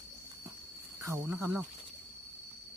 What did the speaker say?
เขานะครับเนาะ